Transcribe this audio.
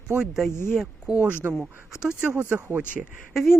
Господь дає кожному, хто цього захоче. Він